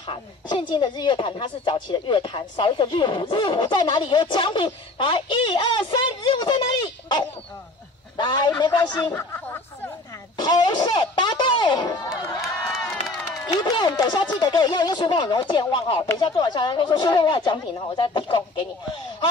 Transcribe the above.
潭，现今的日月潭，它是早期的月潭，少一个日湖，日湖在哪里？有奖品，来，1、2、3，日湖在哪里？哦，来，没关系，投射，答对，一片，等下记得给我要，因为书封很容易健忘哦。等一下做完下来会说书封我的奖品哦，我再提供给你。好。